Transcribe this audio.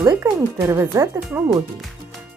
Покликані ТРВЗ технології.